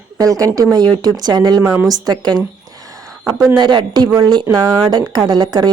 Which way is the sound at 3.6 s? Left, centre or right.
Right.